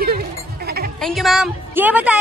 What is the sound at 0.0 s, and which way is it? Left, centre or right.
Sheep, right.